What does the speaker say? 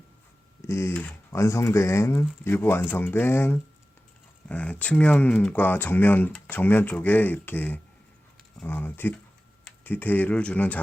이 일부 완성된 측면과 정면 쪽에 이렇게 디테일을 주는 작업.